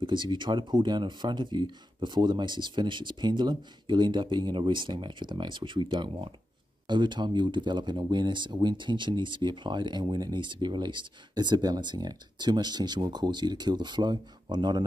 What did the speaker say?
Because if you try to pull down in front of you before the mace has finished its pendulum, you'll end up being in a wrestling match with the mace, which we don't want. Over time, you'll develop an awareness of when tension needs to be applied and when it needs to be released. It's a balancing act. Too much tension will cause you to kill the flow, while not enough